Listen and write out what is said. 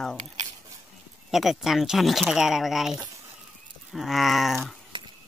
ये तो चमचा निकल गया गाइस। वाह।